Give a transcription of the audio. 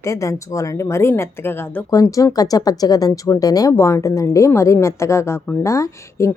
దంచుకోవాలండి. మరీ మెత్తగా కాదు, కొంచెం కచ్చపచ్చగా దంచుకుంటేనే బాగుంటుందండి, మరీ మెత్తగా కాకుండా.